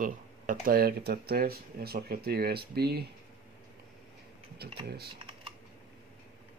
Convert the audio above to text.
Data ya, kita tes. Ini soketnya USB. Kita tes.